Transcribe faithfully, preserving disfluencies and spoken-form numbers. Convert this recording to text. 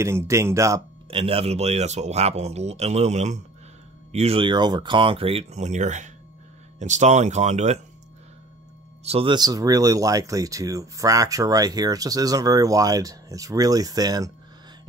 Getting dinged up, inevitably, that's what will happen with aluminum. Usually you're over concrete when you're installing conduit. So this is really likely to fracture right here. It just isn't very wide. It's really thin.